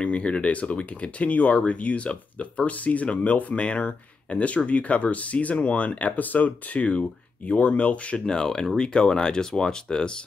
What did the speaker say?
Me here today so that we can continue our reviews of the first season of MILF Manor, and this review covers season 1, episode 2, Your MILF Should Know. And Rico and I just watched this.